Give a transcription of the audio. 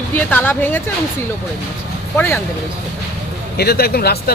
দিয়ে তালা ভেঙেছে এবং সিলও করে দিয়েছে, পরে জানতে পেরেছি সেটা। এটা তো একদম রাস্তা।